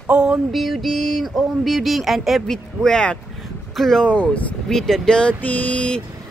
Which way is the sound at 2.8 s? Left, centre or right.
Centre.